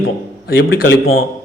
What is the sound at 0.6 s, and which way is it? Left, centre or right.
Speech, left.